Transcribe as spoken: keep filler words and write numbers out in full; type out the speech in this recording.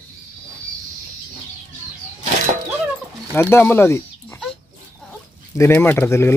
అద్దా అమ్ములు అది దీని ఏమంటారు తెలుగులో?